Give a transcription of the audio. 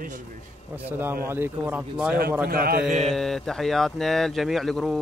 والسلام عليكم ورحمة الله وبركاته. تحياتنا لجميع الجروب.